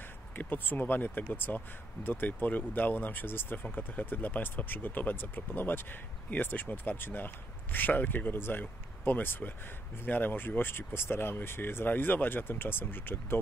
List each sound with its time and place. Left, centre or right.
0.4 s speech: left